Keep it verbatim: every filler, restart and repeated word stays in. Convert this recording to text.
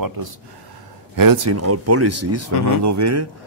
Is Health in All Policies, wenn man so will.